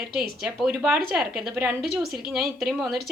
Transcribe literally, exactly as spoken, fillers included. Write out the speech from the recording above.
Taste. അപ്പോൾ ഒരുപാട് ചേർക്കരുത്. അപ്പോൾ രണ്ട് ജ്യൂസിലേക്ക് ഞാൻ ഇത്രയും പോകുന്നൊരു.